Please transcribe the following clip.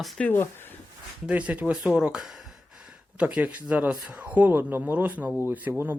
Мастило 10В40. Так як зараз холодно, мороз на вулиці, воно